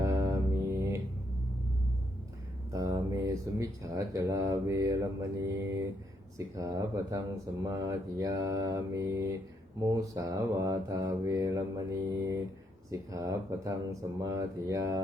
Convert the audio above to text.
Kāmesu micchācārā veramaṇī sikkhāpadaṃ samādiyāmi. Musāvādā veramaṇī sikkhāpadaṃ samādiyāmi.